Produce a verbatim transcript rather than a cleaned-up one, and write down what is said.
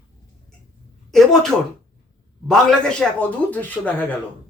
এবছর বাংলাদেশে এক অদ্ভুত দৃশ্য দেখা গেল।